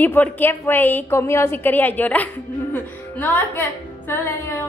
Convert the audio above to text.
¿Y por qué fue y comió si quería llorar? No, es que solo le digo yo,